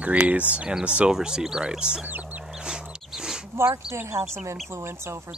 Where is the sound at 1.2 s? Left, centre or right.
Centre.